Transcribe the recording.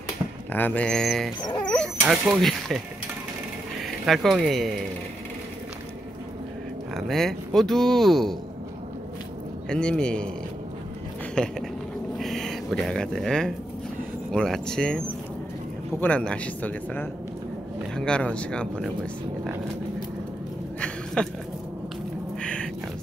다음에 달콩이, 달콩이. 다음에 호두, 햇님이. 우리 아가들 오늘 아침 포근한 날씨 속에서 한가로운 시간 보내고 있습니다.